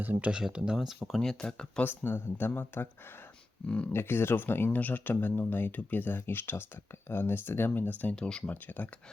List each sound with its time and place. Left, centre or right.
0.0 s speech: right
0.3 s speech: centre
1.0 s speech: centre
1.8 s speech: left
3.9 s speech: left
4.8 s speech: left
8.1 s speech: centre
8.4 s speech: left